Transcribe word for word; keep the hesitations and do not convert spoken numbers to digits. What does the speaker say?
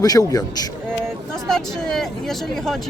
By się ugiąć. To znaczy, jeżeli chodzi